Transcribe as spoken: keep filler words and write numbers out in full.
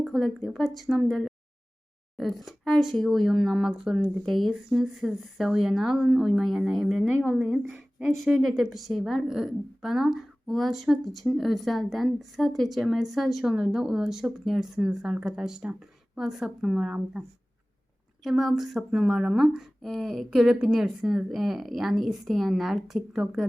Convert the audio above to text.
Kolektif açılımdır. Her şeyi uyumlamak zorunda değilsiniz. Siz size uyanı alın, uymayana evrene yollayın. Ve şöyle de bir şey var. Bana ulaşmak için özelden sadece mesaj yoluyla ulaşabilirsiniz arkadaşlar. WhatsApp numaramdan. Ve WhatsApp numaramı e, görebilirsiniz. E, yani isteyenler TikTok'ta.